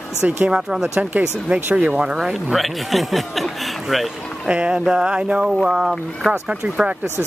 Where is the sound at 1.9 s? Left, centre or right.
Centre.